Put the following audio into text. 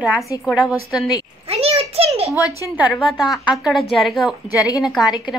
రాశి కూడా వస్తుంది. వచ్చిన తర్వాత అక్కడ జరిగిన కార్యక్రమం.